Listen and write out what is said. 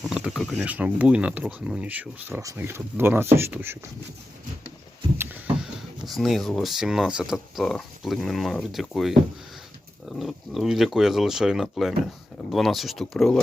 Вона така, звісно, буйна трохи, ну нічого страшного. Їх тут 12 штучок. Знизу ось 17 та племінна, від якої я залишаю на плем'я. 12 штук привела.